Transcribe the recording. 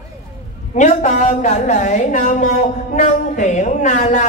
Nhất tâm đảnh lễ Nam mô Năng Khiển Na La.